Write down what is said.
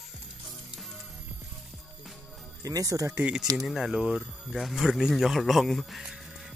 Ini sudah diizinin ya lur, nggak murni nyolong.